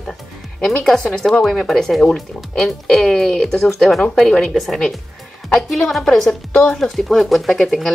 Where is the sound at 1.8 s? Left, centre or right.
Centre.